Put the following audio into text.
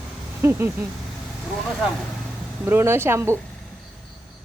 Bruno shampoo. Bruno shampoo.